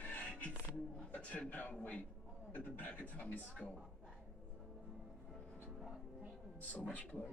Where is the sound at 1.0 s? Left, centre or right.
Left.